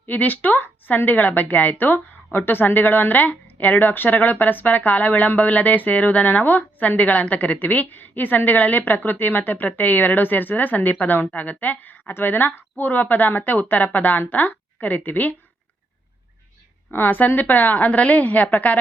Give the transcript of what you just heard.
ಇದಿಷ್ಟು ಸಂಧಿಗಳ ಬಗ್ಗೆ ಆಯಿತು. ಒಟ್ಟು ಸಂಧಿಗಳು ಅಂದರೆ ಎರಡು ಅಕ್ಷರಗಳು ಪರಸ್ಪರ ಕಾಲ ವಿಳಂಬವಿಲ್ಲದೆ ಸೇರುವುದನ್ನು ನಾವು ಸಂಧಿಗಳಂತ ಕರಿತೀವಿ. ಈ ಸಂಧಿಗಳಲ್ಲಿ ಪ್ರಕೃತಿ ಮತ್ತು ಪ್ರತ್ಯಯ ಇವೆರಡೂ ಸೇರಿಸಿದ್ರೆ ಸಂಧಿಪದ ಉಂಟಾಗುತ್ತೆ. ಅಥವಾ ಇದನ್ನು ಪೂರ್ವಪದ ಮತ್ತು ಉತ್ತರ ಪದ ಅಂತ ಕರಿತೀವಿ. ಸಂಧಿ ಅದರಲ್ಲಿ ಪ್ರಕಾರ.